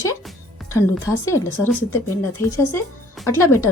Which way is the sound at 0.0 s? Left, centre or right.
Centre.